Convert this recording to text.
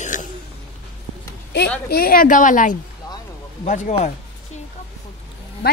ए गवा लाइन। बच गवा।